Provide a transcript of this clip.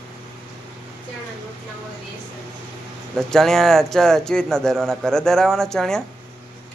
ચણા લોટના હોય, બેસન. એટલે ચણિયા ચી રીતના દરવાના? ઘરે દરાવાના ચણિયા?